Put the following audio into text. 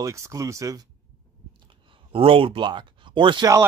Exclusive, Roadblock. Or shall